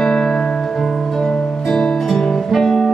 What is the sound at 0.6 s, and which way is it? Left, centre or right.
Music, centre.